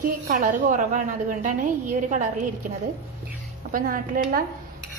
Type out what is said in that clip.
Colour കുറവാണ്, അതുകൊണ്ടാണ് ഈ ഒരു കളറിൽ ഇരിക്കുന്നത്. അപ്പോൾ നാട്ടിലുള്ള